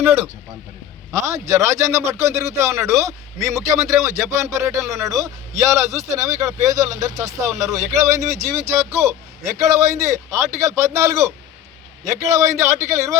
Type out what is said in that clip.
ఉన్నాడు, రాజ్యాంగం పట్టుకొని తిరుగుతూ ఉన్నాడు. మీ ముఖ్యమంత్రి ఏమో జపాన్ పర్యటనలో ఉన్నాడు. ఇవాళ చూస్తేనేమో ఇక్కడ పేదోళ్ళందరూ చస్తా ఉన్నారు. ఎక్కడ పోయింది మీ జీవించే హక్కు? ఎక్కడ పోయింది ఆర్టికల్ 14? ఎక్కడ పోయింది ఆర్టికల్ 20?